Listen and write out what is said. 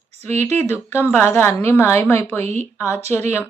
Sweety దుఃఖం, బాధ అన్నీ మాయమైపోయి ఆశ్చర్యం.